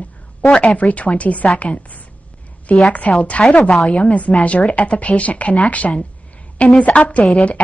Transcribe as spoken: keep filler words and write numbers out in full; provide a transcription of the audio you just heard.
or every twenty seconds. The exhaled tidal volume is measured at the patient connection and is updated.